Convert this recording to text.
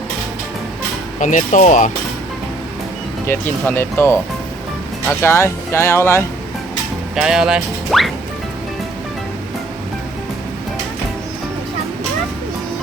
คอนเนตโต้เหรอ เกดกินคอนเนตโต้ อากายกายเอาอะไร กายเอาอะไร ชอบ